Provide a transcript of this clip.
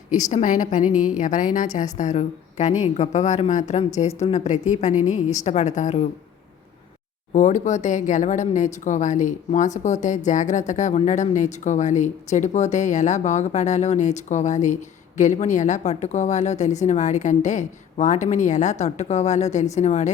ఇష్టమైన పనిని ఎవరైనా చేస్తారు. కానీ గొప్పవారు మాత్రం చేస్తున్న ప్రతి పనిని ఇష్టపడతారు. ఓడిపోతే గెలవడం నేర్చుకోవాలి. మోసపోతే జాగ్రత్తగా ఉండడం నేర్చుకోవాలి. చెడిపోతే ఎలా బాగుపడాలో నేర్చుకోవాలి. గెలుపుని ఎలా పట్టుకోవాలో తెలిసిన వాడికంటే ఓటమిని ఎలా తట్టుకోవాలో తెలిసిన వాడే.